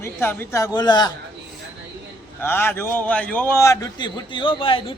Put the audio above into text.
મીઠા મીઠા ગોલા. હા, જોવો ભાઈ, જોવો, ડૂટી ફૂટી હો ભાઈ.